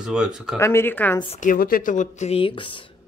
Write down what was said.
Называются как? Американские. Вот это вот Твикс.